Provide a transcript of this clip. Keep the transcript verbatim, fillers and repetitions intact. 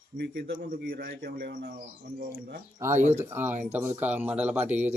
మీకు ఇంతకుముందుకు ఈ రాజకీయంలో ఏమైనా అనుభవం ఉందా? ఆ, యూత్ ఆ, ఇంతకుముందు కా- మండల పార్టీ యూత్.